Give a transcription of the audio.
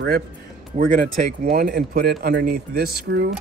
Grip. We're gonna take one and put it underneath this screw.